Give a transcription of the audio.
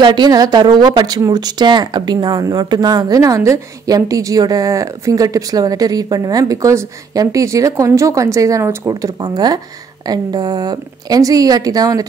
நல்லா தரோவாக படித்து முடிச்சிட்டேன் அப்படின்னா வந்து மட்டும்தான் வந்து நான் வந்து எம்டிஜியோட ஃபிங்கர் டிப்ஸில் வந்துட்டு ரீட் பண்ணுவேன். Because எம்டிஜியில் கொஞ்சம் கன்சைஸாக நோட்ஸ் கொடுத்துருப்பாங்க. அண்ட் என்சிஇஆர்டி தான் வந்துட்டு.